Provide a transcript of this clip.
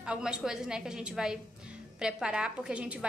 Algumas coisas, né, que a gente vai preparar, porque a gente vai